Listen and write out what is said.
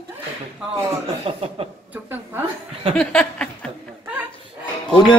족장파? 본연.